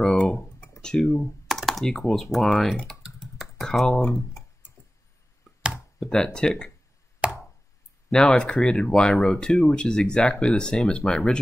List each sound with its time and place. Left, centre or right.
0.0 s computer keyboard: centre
2.3 s speech: centre
3.0 s computer keyboard: centre
5.9 s speech: centre
7.2 s a sound: centre
8.1 s speech: centre